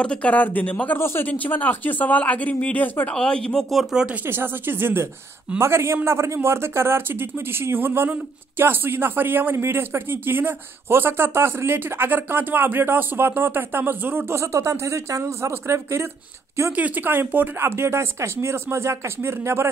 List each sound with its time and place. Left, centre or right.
0.0 s speech: centre
0.9 s speech: left
1.3 s speech: left
3.2 s speech: centre
3.7 s speech: centre
4.3 s speech: right
14.4 s speech: right
16.7 s speech: right